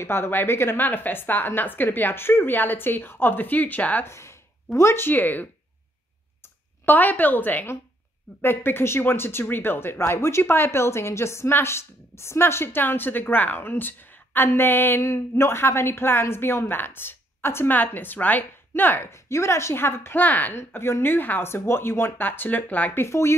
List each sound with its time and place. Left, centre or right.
0.0 s a woman's voice: left
4.0 s a woman's voice: left
19.0 s speech: left
20.5 s speech: left
23.0 s speech: left